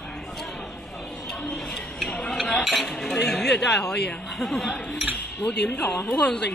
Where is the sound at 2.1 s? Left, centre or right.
Centre.